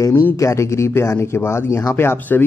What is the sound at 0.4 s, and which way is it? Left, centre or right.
A man's voice, left.